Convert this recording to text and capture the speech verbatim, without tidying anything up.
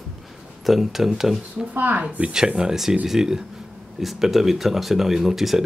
Turn, turn, turn. So far, it's We check. Uh, you see, you see, it's better we turn upside down. You notice that.